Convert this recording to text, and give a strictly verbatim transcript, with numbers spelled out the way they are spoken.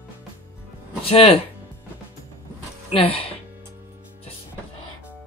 셋, 네, 됐습니다.